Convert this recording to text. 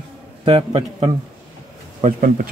है 55 55।